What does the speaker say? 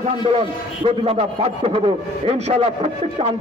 আন্দোলন গড়ে আমরা বাধ্য হব ইনশাআল্লাহ। প্রত্যেকটা।